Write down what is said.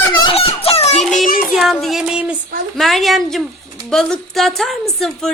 Yemeğimiz yandı, yemeğimiz. Meryemcim, balık da atar mısın fırına?